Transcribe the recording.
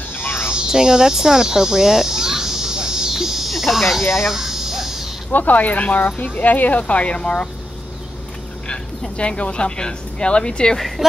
Django, that's not appropriate. Okay, yeah, we'll call you tomorrow. He'll call you tomorrow. Okay. Django was humping. Yeah, love you too.